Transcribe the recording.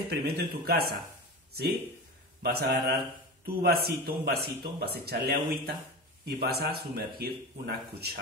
Experimento en tu casa, ¿sí? Vas a agarrar tu vasito, un vasito, vas a echarle agüita y vas a sumergir una cuchara.